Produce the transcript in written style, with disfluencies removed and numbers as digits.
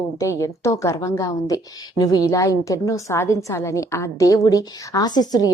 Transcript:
ఉంటే ఎంతో గర్వంగా ఉంది. నువ్వు ఇలా ఇంకెన్నో సాధించాలని ఆ దేవుడి ఆశీస్సులు.